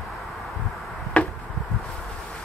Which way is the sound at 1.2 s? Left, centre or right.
Left.